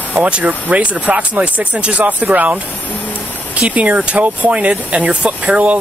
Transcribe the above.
I want you to raise it approximately 6 inches off the ground, keeping your toe pointed and your foot parallel.